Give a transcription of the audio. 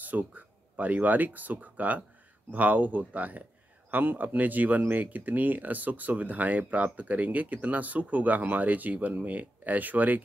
सुख, पारिवारिक सुख का भाव होता है। हम अपने जीवन में कितनी सुख सुविधाएं प्राप्त करेंगे, कितना सुख होगा हमारे जीवन में, ऐश्वर्य।